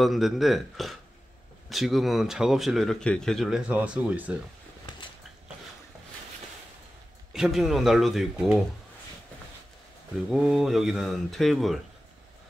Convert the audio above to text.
데인데 지금은 작업실로 이렇게 개조를 해서 쓰고 있어요. 캠핑용 난로도 있고, 그리고 여기는 테이블.